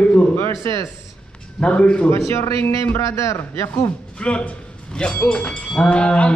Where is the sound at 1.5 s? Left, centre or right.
Left.